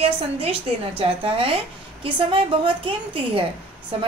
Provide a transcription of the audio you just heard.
यह संदेश देना चाहता है कि समय बहुत कीमती है। समय।